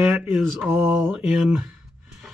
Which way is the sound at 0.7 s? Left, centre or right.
Right.